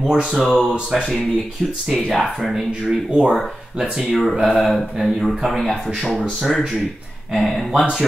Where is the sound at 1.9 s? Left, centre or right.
Centre.